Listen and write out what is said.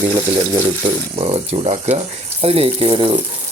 നീളത്തിൽ അരിഞ്ഞതിട്ട് ചൂടാക്കുക. അതിലേക്ക് ഒരു